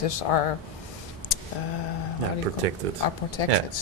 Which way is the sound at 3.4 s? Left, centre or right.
Left.